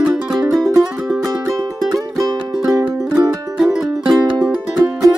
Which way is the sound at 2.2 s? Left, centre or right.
Right.